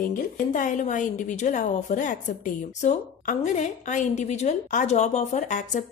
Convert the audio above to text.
എങ്കിൽ എന്തായാലും ആ ഇൻഡിവിജ്വൽ ആ ഓഫർ ആക്സെപ്റ്റ് ചെയ്യും. സോ അങ്ങനെ ആ ഇൻഡിവിജ്വൽ ആ job offer accept